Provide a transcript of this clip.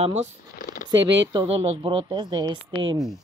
Se ve todos los brotes de este.